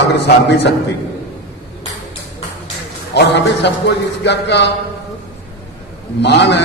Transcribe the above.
कांग्रेस हार नहीं सकती और हमें सबको इस बात का मान है।